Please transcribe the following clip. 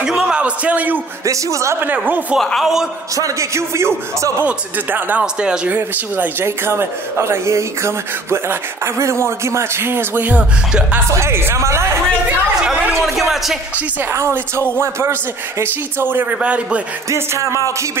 You remember I was telling you that she was up in that room for an hour trying to get cute for you? So boom, just downstairs, you heard me? She was like, Jay coming. I was like, yeah, he coming. But like, I really want to get my chance with him. I said, hey, am I lying? I really want to get my chance. She said, I only told one person and she told everybody, but this time I'll keep it.